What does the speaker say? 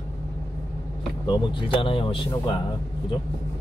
너무 길잖아요, 신호가. 그죠?